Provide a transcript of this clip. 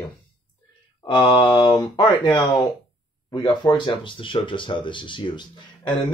All right, now we got four examples to show just how this is used. And in